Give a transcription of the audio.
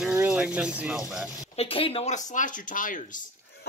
Really minty. Smell that. Hey, Caden, I want to slash your tires.